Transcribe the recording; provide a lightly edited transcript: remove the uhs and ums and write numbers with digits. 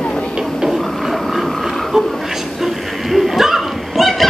Oh my gosh. Donald, wake up!